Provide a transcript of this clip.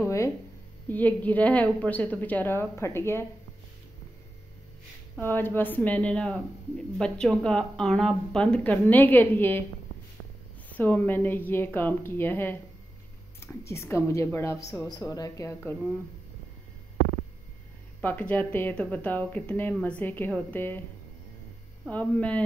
हुए ये गिरा है ऊपर से तो बेचारा फट गया। आज बस मैंने ना बच्चों का आना बंद करने के लिए सो मैंने ये काम किया है, जिसका मुझे बड़ा अफसोस हो रहा है। क्या करूं, पक जाते तो बताओ कितने मज़े के होते। अब मैं।